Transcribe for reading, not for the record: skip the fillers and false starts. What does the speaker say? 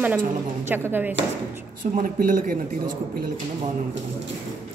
మనం చక్కగా వేసేసుకోవచ్చు. సో మనకి పిల్లలకైనా, టీనేజ్ పిల్లలకైనా బాగానే ఉంటుంది.